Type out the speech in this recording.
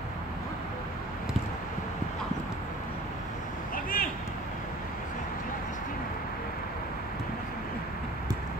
Hadi.